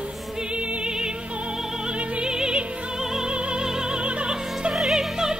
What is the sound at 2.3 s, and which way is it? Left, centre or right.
Music, centre.